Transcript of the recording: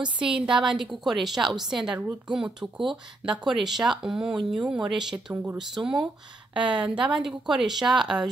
Munsi ndaba ndi gukoresha urusenda rw'umutuku, ndakoresha umunyu, nkoreshe tungurusumu, ndaba ndi gukoresha.